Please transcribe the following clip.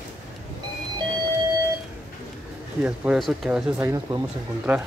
Y es por eso que a veces ahí nos podemos encontrar.